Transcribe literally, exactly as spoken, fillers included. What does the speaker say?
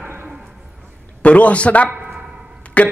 ព្រោះស្ដាប់។